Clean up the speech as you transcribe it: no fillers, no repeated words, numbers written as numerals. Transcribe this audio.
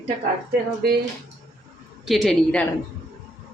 এটা কাটতে হবে, কেটে নিই, দাঁড়ান।